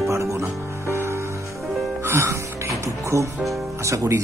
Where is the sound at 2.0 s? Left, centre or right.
Right.